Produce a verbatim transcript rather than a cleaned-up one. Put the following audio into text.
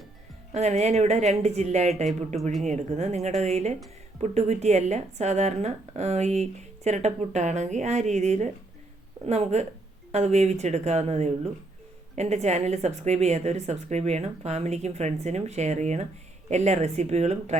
അങ്ങനെ ഞാനിവിടെ രണ്ട് ചില്ലായിട്ടായി പുട്ട് പുഴുങ്ങിയെടുക്കുന്നത്. നിങ്ങളുടെ കയ്യിൽ പുട്ടുകുറ്റിയല്ല, സാധാരണ ഈ ചിരട്ടപ്പുട്ടാണെങ്കിൽ ആ രീതിയിൽ നമുക്ക് അത് വേവിച്ചെടുക്കാവുന്നതേ ഉള്ളൂ. എന്റെ ചാനൽ സബ്സ്ക്രൈബ് ചെയ്യാത്തവർ സബ്സ്ക്രൈബ് ചെയ്യണം. ഫാമിലിക്കും ഫ്രണ്ട്സിനും ഷെയർ ചെയ്യണം. എല്ലാ റെസിപ്പികളും ട്രൈ.